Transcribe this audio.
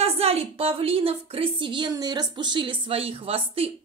Показали павлинов, красивенные, распушили свои хвосты.